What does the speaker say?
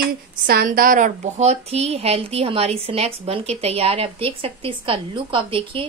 शानदार और बहुत ही हेल्दी हमारी स्नैक्स बन के तैयार है। आप देख सकते हैं इसका लुक, आप देखिए।